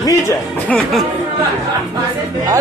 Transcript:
Mídia!